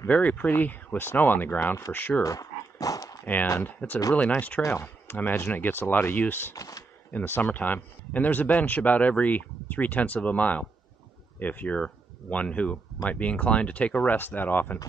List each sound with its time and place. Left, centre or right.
0.1 s speech: centre
2.2 s dog: left
3.6 s speech: left
6.5 s speech: left
7.1 s speech: left